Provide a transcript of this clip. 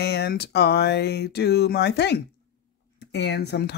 And I do my thing. And sometimes